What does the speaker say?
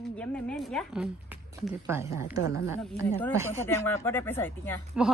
เยี่ยมแม่แม่นยะ จะไปหลายต้นแล้วน่ะ ตัวนั้นแสดงว่าบ่ได้ไปใส่ติไง บ่